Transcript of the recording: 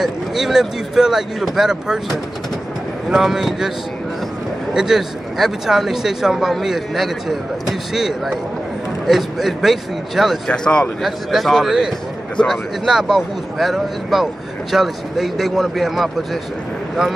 Even if you feel like you're the better person, you know what I mean? It just every time they say something about me, it's negative. Like, you see it, like it's basically jealousy. That's all it is. That's what it is. That's all it is. It's not about who's better. It's about jealousy. They want to be in my position. You know what I mean?